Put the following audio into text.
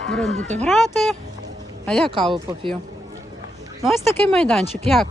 Мирон буде грати, а я каву поп'ю. Ну, ось такий майданчик. Як?